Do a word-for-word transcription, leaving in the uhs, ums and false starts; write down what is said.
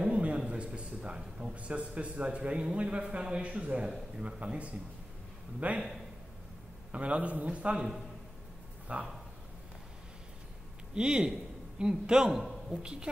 um menos a especificidade. Então, se a especificidade estiver em um, ele vai ficar no eixo zero. Ele vai ficar lá em cima. Tudo bem? A melhor dos mundos está ali. Tá? E, então, o que que